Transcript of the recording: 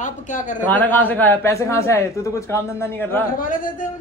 आप क्या कर रहे थे? खाना कहाँ से खाया, पैसे कहाँ से आए? तू तो कुछ काम धंधा नहीं कर रहा। घर वाले देते हैं।